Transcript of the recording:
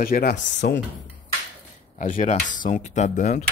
A geração que tá dando.